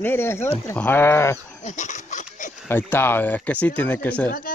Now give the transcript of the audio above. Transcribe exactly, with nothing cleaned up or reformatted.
Mire, es otra. Ajá. Ahí está, es que sí tiene que ser.